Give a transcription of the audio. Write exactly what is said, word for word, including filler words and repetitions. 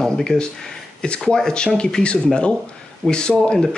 Because it's quite a chunky piece of metal. We saw in the